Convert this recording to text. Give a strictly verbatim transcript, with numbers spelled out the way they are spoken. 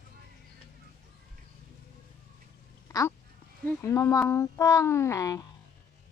เอ้า หันมามองกล้องหน่อย